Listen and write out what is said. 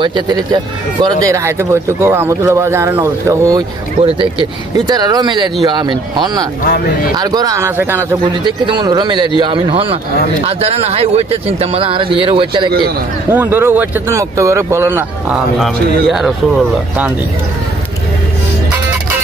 Uaicca tirecca górot zaiyóre háite foite kó Ahmadullah bazi añáre no buska hoi fori táikke. Ítararó milai diyo, amin. Hon na? Amin. Ar gór anase kanase buzi táikke de unoró milai diyo, amin. Hon na? Amin. Ar zará no hái uaicca sinta mazé añáre diyére uaicca laikke. Un dóro uaiccattún mukto goró, bolo na. Amin. Amin. Ya Rasulullah, kandi.